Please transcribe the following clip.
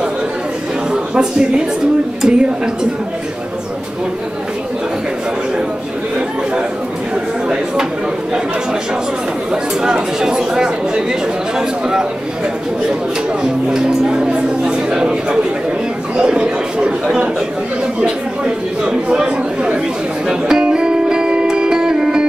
Вас приветствует трио «Артефакт».